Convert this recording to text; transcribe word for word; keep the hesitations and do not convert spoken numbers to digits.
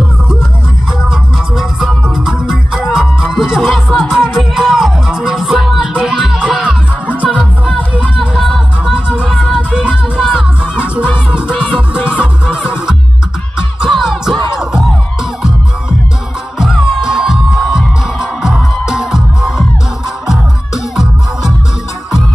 Put your hands up in the air. Semua di atas, tangannya di atas, tangannya di atas. One, two.